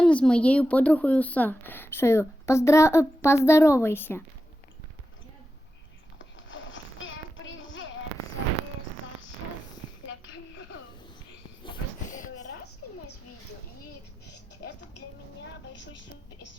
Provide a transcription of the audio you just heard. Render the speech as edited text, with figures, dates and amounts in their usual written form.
З моєю подругою Сашею. Поздоровайся. Всем привет! С вами Саша Ляпанов. Я просто первый раз снимать видео, и это для меня большой сюрприз.